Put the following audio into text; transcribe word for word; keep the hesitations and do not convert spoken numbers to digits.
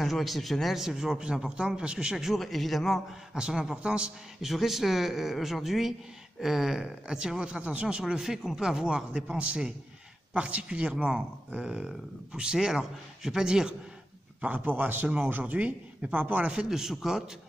Un jour exceptionnel, c'est le jour le plus important, parce que chaque jour, évidemment, a son importance. Et je voudrais euh, aujourd'hui euh, attirer votre attention sur le fait qu'on peut avoir des pensées particulièrement euh, poussées. Alors, je ne vais pas dire par rapport à seulement aujourd'hui, mais par rapport à la fête de Sukkot.